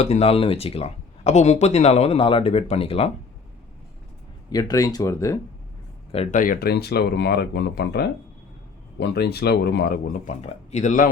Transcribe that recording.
34ன்னு வச்சுக்கலாம். அப்போது 34 வந்து 4ஆக டிவைட் பண்ணிக்கலாம். 8.5 இன்ச் வருது. கரெக்டாக 8.5 இன்ச்சில் ஒரு மார்க் ஒன்று பண்ணுறேன், 1.5 இன்ச்சில் ஒரு மார்க் ஒன்று பண்ணுறேன். இதெல்லாம்.